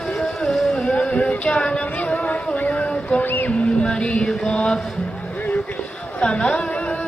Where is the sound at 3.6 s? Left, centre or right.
Left.